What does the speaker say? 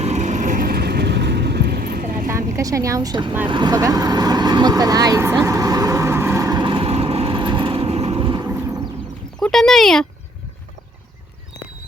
तर आता आम्ही कशाने औषध मारतो बघा मकला आळीचं. कुठं नाही या.